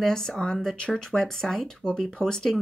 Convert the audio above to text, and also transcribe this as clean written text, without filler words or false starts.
This on the church website. We'll be posting